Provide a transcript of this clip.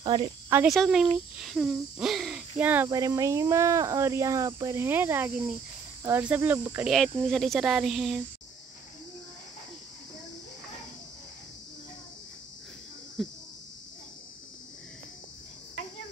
और आगे चल महिमी। यहाँ पर है महिमा और यहाँ पर है रागिनी और सब लोग बकरियाँ इतनी सारी चरा रहे हैं।